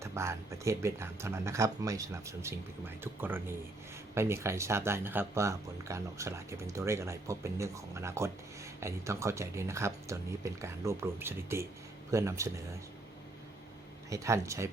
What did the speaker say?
ฐบาลประเทศเวียดนามเท่านั้นนะครับ ไม่สนับสนุนสิ่งผิดกฎหมายทุกกรณี ไม่มีใครทราบได้นะครับ ว่าผลการออกสลากจะเป็นตัวเลขอะไรเพราะเป็นเรื่องของอนาคต อันนี้ต้องเข้าใจด้วยนะครับตอนนี้เป็นการรวบรวมสถิติเพื่อนำเสนอ ให้ท่านใช้